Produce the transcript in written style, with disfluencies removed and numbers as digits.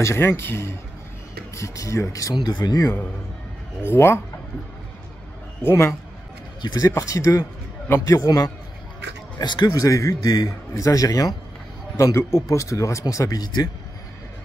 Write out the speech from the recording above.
Algériens qui sont devenus rois romains, qui faisaient partie de l'Empire romain. Est-ce que vous avez vu des Algériens dans de hauts postes de responsabilité?